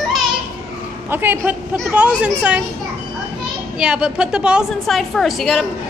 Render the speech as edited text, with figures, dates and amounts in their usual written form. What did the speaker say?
Okay, put the balls inside. Yeah, but put the balls inside first. You gotta.